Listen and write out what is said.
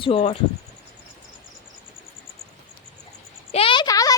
জ্বর। এই।